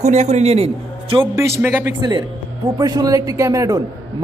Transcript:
এখনই নিয়ে নিন 24 মেগাপিক্সেলের প্রফেশনাল একটি ক্যামেরা ড্রোন।